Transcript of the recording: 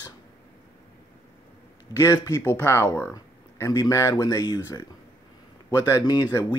Give people power and be mad when they use it. What that means that we